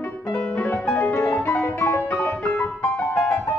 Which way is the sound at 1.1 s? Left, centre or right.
Left.